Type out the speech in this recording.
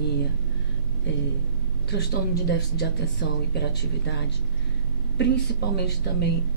Transtorno de déficit de atenção, hiperatividade, principalmente também.